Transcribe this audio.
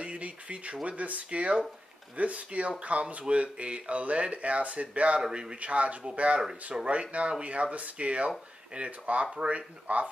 The unique feature with this scale comes with a lead acid battery, rechargeable battery. So right now we have the scale and it's operating off